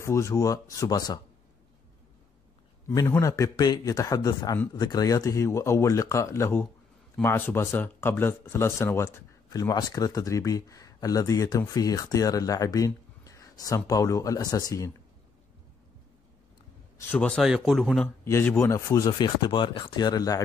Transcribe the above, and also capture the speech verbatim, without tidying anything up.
يفوز هو سوباسا. من هنا بيبي يتحدث عن ذكرياته وأول لقاء له مع سوباسا قبل ثلاث سنوات في المعسكر التدريبي الذي يتم فيه اختيار اللاعبين سان باولو الأساسيين. سوباسا يقول هنا: يجب أن أفوز في اختبار اختيار اللاعبين.